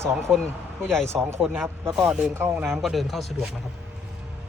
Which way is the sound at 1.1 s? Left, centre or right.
Right.